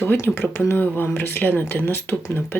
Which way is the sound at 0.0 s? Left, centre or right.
Left.